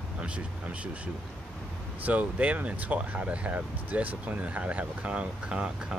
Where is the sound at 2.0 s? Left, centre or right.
Right.